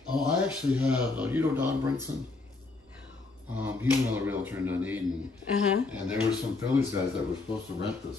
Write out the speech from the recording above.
Oh, I actually have, you know Don Brinson? He's another realtor in Dunedin. Uh-huh. And there were some Phillies guys that were supposed to rent this.